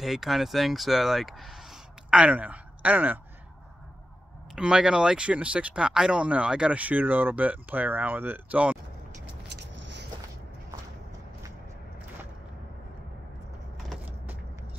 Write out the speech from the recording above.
Take kind of thing. So like, I don't know. Am I gonna like shooting a 6 pound? I don't know. I gotta shoot it a little bit and play around with it. It's all.